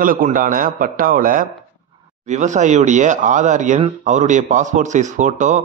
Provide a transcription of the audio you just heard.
உண்டான பட்டாவில் விவசாயியுடைய ஆதார் எண், அவருடைய passport size photo.